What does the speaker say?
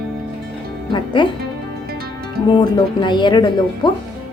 ಮತ್ತು ಮೂರು ಲೂಪ್ನ ಎರಡು ಲೂಪು.